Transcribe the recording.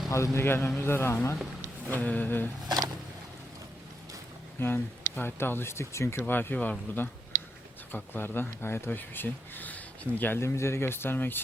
Az önce gelmemize rağmen yani gayet de alıştık çünkü Wi-Fi var burada sokaklarda. Gayet hoş bir şey. Şimdi geldiğimiz yeri göstermek için.